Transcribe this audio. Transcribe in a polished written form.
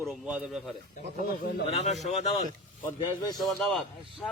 ওয়াজের ব্যাপারে। মানে আমরা সবার দাওয়াত, দেশ ভাই সবার দাওয়াত।